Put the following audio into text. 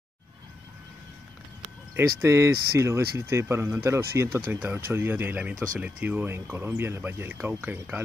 Este es, si lo ves, para un entero, 138 días de aislamiento selectivo en Colombia, en el Valle del Cauca, en Cali.